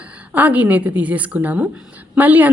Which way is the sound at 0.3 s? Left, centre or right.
Centre.